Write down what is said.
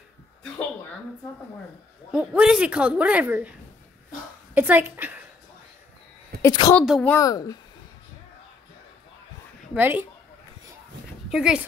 The worm? It's not the worm. What is it called? Whatever. It's like, it's called the worm. Ready? Here, Grace.